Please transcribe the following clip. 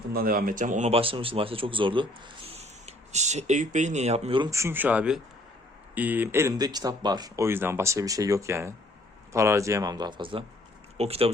Bundan devam edeceğim. Ona başlamıştım. Başta çok zordu. Şey, Eyüp Bey'i niye yapmıyorum? Çünkü abi elimde kitap var. O yüzden başka bir şey yok yani. Para harcayamam daha fazla. O kitabı.